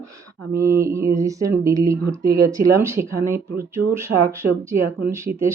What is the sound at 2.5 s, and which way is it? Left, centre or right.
Speech, right.